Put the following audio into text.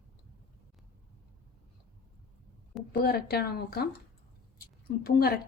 ഉപ്പ് കറക്റ്റാണോ നോക്കാം. ഉപ്പും കറക്റ്റ്.